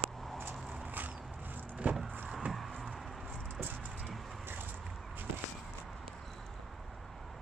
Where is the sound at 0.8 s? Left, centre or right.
Right.